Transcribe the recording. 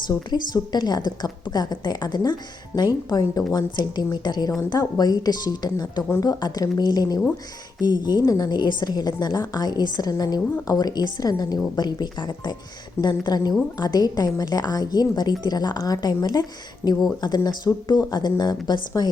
ಸುಡ್ರಿ, ಸುಟ್ಟಲ್ಲೇ ಅದು ಕಪ್ಪಗಾಗುತ್ತೆ. ಅದನ್ನು 9.1 ಸೆಂಟಿಮೀಟರ್ ಇರುವಂಥ ವೈಟ್ ಶೀಟನ್ನು ತೊಗೊಂಡು ಅದರ ಮೇಲೆ ನೀವು ಈ ಏನು ನಾನು ಹೆಸರು ಹೇಳಿದ್ನಲ್ಲ, ಆ ಹೆಸರನ್ನು ನೀವು ಅವರ ಹೆಸರನ್ನು ನೀವು ಬರಿಬೇಕಾಗತ್ತೆ. ನಂತರ ನೀವು ಅದೇ ಟೈಮಲ್ಲೇ ಆ ಏನು ಬರೀತೀರಲ್ಲ ಆ ಟೈಮಲ್ಲೇ ನೀವು ಅದನ್ನು ಸುಟ್ಟು ಅದನ್ನು ಭಸ್ಮ.